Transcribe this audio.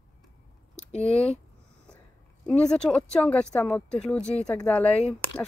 I mnie zaczął odciągać tam od tych ludzi i tak dalej. Aż